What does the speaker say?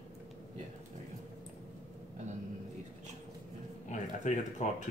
Yeah, there you go. And then these get shuffled, yeah. Wait, I thought you had to call two.